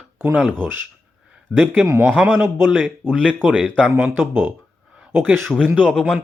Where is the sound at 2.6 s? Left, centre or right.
Right.